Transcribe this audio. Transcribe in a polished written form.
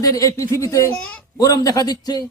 এই পৃথিবীতে গরম দেখা দিচ্ছে।